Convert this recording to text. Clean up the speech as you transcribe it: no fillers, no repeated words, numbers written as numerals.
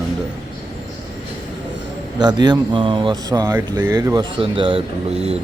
ഉണ്ട്. അധികം വർഷമായിട്ടില്ല, 7 വർഷം എന്തേ ആയിട്ടുള്ളൂ ഈ ഒരു.